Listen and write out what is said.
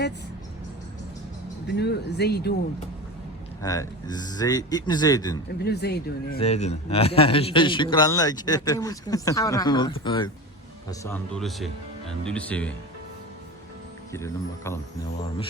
بن زيدون. He, İbn Zeydun. ابن زيدون إيه. Zeydun. Şükranlar. ما كاين مشكل، الصحة والراحة. Casa Andalusi. Endülüs evi. Girelim bakalım ne varmış.